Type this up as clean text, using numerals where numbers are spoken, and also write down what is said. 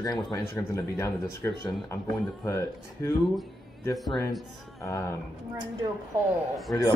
Which my Instagram's going to be down in the description. I'm going to put two different, We're going to do a poll. We're going to do a